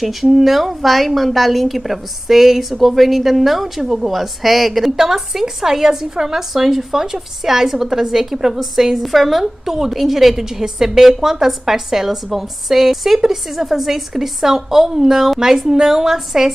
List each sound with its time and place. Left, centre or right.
0.0 s a woman's voice: centre